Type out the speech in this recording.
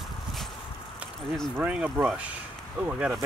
I didn't bring a brush. Oh, I got a